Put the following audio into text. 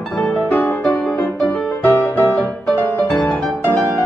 (no speech)